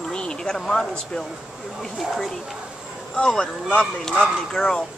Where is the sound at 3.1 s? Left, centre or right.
Centre.